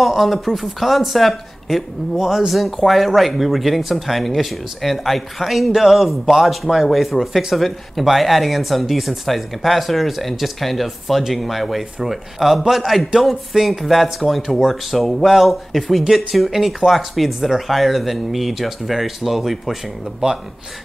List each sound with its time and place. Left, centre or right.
0.0 s speech: centre
20.2 s speech: centre